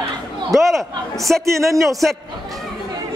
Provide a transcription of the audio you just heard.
Góora set yi nañ ñëw set.